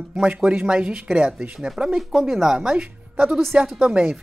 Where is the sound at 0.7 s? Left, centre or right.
Centre.